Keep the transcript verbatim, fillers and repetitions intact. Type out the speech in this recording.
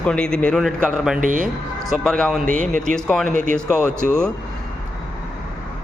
ఇది maroon red colour బండి సూపర్గా ఉంది. మీరు తీసుకోండి, మీరు తీసుకోవచ్చు.